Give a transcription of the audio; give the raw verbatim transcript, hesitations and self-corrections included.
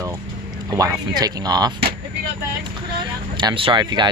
A while from taking off. I'm sorry if you guys